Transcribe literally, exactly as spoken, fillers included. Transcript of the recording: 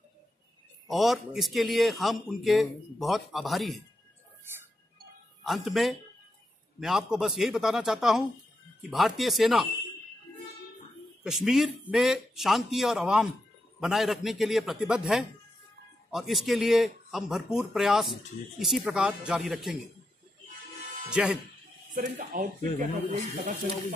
और इसके लिए हम उनके बहुत आभारी हैं। अंत में मैं आपको बस यही बताना चाहता हूं कि भारतीय सेना कश्मीर में शांति और अवाम बनाए रखने के लिए प्रतिबद्ध है और इसके लिए हम भरपूर प्रयास इसी प्रकार जारी रखेंगे। जय हिंद। सर, इनका आउटफिट क्या था, कोई पता चला?